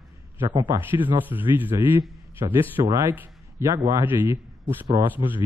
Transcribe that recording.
Já compartilhe os nossos vídeos aí, já deixe seu like e aguarde aí os próximos vídeos.